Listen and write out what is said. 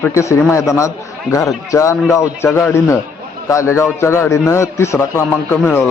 केसरी मैदानात घरच्या आणि गावच्या गाडीनं, कालेगावच्या गाडीनं तिसरा क्रमांक मिळवला.